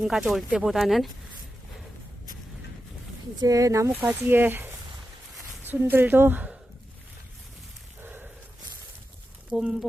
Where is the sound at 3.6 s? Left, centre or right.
Right.